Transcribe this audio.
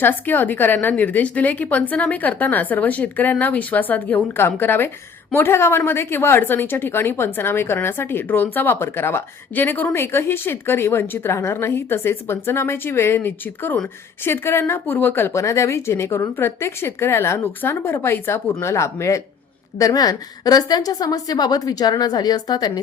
शासकीय अधिकाऱ्यांना निर्देश दिले की पंचनामे करताना सर्व शेतकऱ्यांना विश्वासात घेऊन काम करावे. मोठ्या गावांमध्ये किंवा अडचणीच्या ठिकाणी पंचनामे करण्यासाठी ड्रोनचा वापर करावा, जेणेकरून एकही शेतकरी वंचित राहणार नाही. तसेच पंचनाम्याची वेळ निश्चित करून शेतकऱ्यांना पूर्वकल्पना द्यावी, जेणेकरून प्रत्येक शेतकऱ्याला नुकसान भरपाईचा पूर्ण लाभ मिळेल. दरम्यान, रस्त्यांच्या समस्येबाबत विचारणा झाली असता त्यांनी